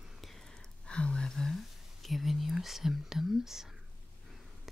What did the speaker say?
However, given your symptoms,